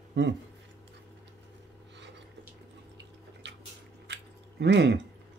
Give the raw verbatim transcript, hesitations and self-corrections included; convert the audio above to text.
Mm. Mm.